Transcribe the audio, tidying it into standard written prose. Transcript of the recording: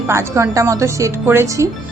5 ঘন্টা মতো সেট করেছি।